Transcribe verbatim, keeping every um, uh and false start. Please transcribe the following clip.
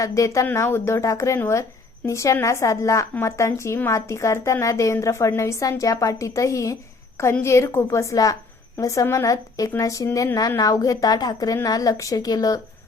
देताना उद्धव ठाकरेंवर निशाणा साधला. मतांची माती करताना देवेंद्र फडणवीसांच्या पाठीतही खंजीर खुपसला, असं म्हणत एकनाथ शिंदेंना नाव घेता ठाकरेंना लक्ष्य केलं.